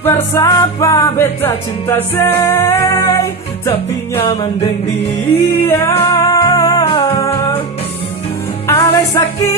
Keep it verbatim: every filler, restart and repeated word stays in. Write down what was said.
Par sapa beta cinta sei, tapi nyaman deng dia. Ale sakit.